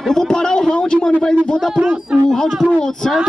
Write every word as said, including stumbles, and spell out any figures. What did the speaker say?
Eu vou parar o round, mano, e vai, vou dar pro, o round pro outro, certo?